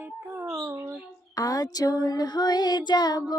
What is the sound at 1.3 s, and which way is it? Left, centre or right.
Child singing, left.